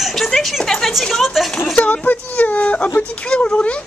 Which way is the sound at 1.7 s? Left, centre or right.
Left.